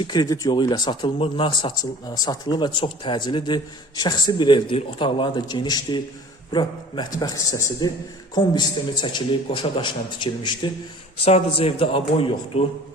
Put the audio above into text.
Kredit yolu ilə satılmır, nağd satılır və çox təcilidir. Şəxsi bir evdir, otaqları da genişdir. Bura mətbəx hissəsidir. Kombi sistemi çəkilib, qoşa daşla tikilmişdir. Sadəcə evdə aboy yoxdur.